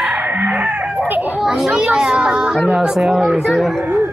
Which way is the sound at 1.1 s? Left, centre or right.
Right.